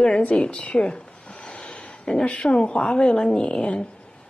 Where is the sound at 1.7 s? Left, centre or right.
Left.